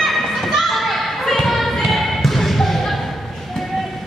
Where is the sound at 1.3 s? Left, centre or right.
Centre.